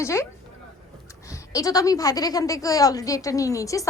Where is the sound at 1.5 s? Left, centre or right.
Centre.